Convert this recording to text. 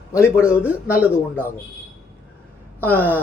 வழிபடுவது நல்லது உண்டாகும்.